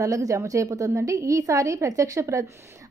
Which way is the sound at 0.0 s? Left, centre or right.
Right.